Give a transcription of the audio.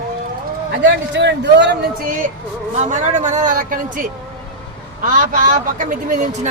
అదే అండి చూడండి, దూరం నుంచి మా మనవడు మనవరాలు అక్కడి నుంచి ఆ పక్క మిద్ది మీద నుంచి.